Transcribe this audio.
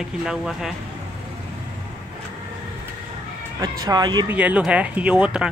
खिला हुआ है। अच्छा ये भी येलो है, ये और तरह।